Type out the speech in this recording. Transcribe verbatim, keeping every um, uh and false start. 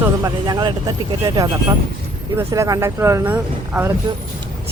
തോന്നും പറഞ്ഞു. ഞങ്ങളെടുത്ത ടിക്കറ്റായിട്ട് വന്നു. അപ്പം ഈ ബസ്സിലെ കണ്ടക്ടറാണ് അവർക്ക്.